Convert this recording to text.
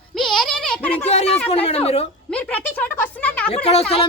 మీ ఏరియాలో ఎక్కడ మీరు ఎంక్వైరీ చేసుకోండి మేడం. మీరు ప్రతి చోటకు వస్తున్నారు, నాకు ఎక్కడ వస్తారా?